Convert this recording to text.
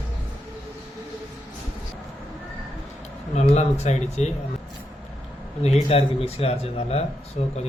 நல்லா மிக்ஸ் ஆகிடுச்சு. கொஞ்சம் ஹீட்டாக இருக்குது மிக்சியில் அரைச்சதால். ஸோ கொஞ்சம்.